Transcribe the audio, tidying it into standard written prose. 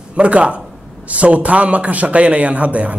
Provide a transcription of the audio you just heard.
Marka sawtaa ma ka shaqaynayaan hadda yani.